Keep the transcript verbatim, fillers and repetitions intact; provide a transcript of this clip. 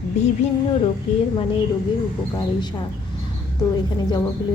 বিভিন্ন রোগের মানে রোগের উপকার এই শাক। তো এখানে জবা ফুলের।